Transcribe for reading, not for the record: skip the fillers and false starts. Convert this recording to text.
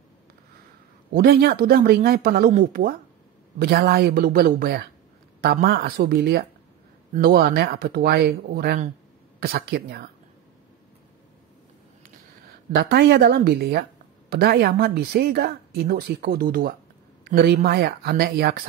Udah nya tudah Meringai pan lalu mupuk bejalai belubah-lubah tama asu bilik endur anak apai tuai orang ke sakit nya. Datai iya dalam bilik, peda iya amat bisi ga indu siku duduk ngerimbai anak iya ke.